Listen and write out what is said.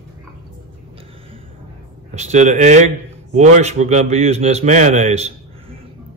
Instead of egg wash, we're going to be using this mayonnaise.